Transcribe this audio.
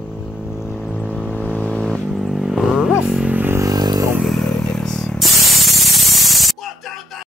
Rough. Don't give me S.